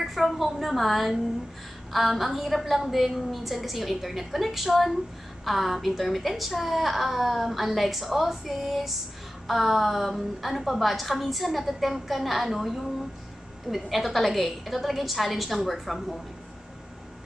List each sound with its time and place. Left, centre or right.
0.0 s a woman's voice: centre